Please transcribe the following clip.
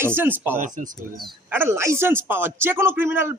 Licence পাওয়া, একটা licence পাওয়া, যে কোনো ক্রিমিনাল।